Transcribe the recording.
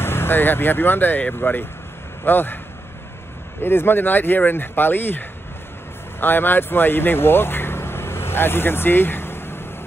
Hey, happy, happy Monday, everybody. Well, it is Monday night here in Bali. I am out for my evening walk, as you can see.